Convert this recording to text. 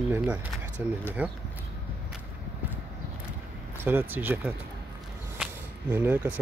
من هنا حتى لهنايا ثلاث اتجاهات. من هنا.